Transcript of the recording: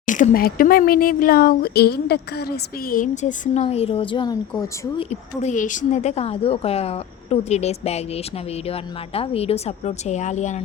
Welcome back to my mini vlog. ఏంటక్క recipe ఏం చేస్తున్నావు ఈరోజు అని అనుకోవచ్చు. ఇప్పుడు చేసింది అయితే కాదు, ఒక 2-3 డేస్ బ్యాక్ చేసిన వీడియో అనమాట. వీడియోస్ అప్లోడ్ చేయాలి అని.